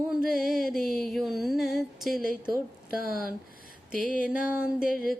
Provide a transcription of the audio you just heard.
மூன்றேறியுண்ணச் சிலை தொட்டான் தேனாந்தெழு.